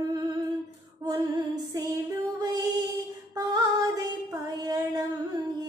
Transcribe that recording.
உன் சிலுவை பாதை பயணம்.